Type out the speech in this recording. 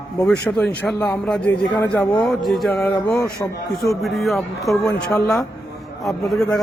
ভবিষ্যতে ইনশাল্লাহ আমরা যে যেখানে যাব, যে জায়গায় যাব, সব কিছু ভিডিও আপলোড করবো ইনশাল্লাহ আপনাদেরকে।